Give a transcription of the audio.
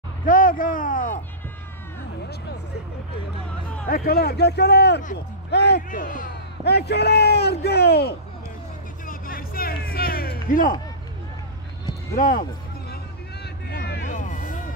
Gioca! Ecco largo, ecco largo! Ecco! Ecco largo! Di là! Bravo!